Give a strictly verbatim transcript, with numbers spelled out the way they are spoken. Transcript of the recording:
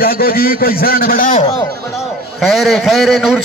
जागो जी, कोई ज़हन बढ़ाओ। खैर खैर नूर।